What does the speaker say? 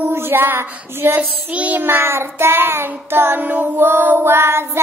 Je suis Martin, ton voisin.